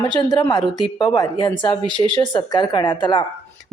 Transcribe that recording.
रामचंद्र मारुती पवार यांचा विशेष सत्कार करण्यात आला.